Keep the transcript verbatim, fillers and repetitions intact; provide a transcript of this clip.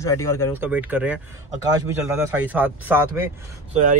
Society और करें उसका वेट कर रहे हैं। आकाश भी चल रहा था साथ साथ साथ में। सो यार।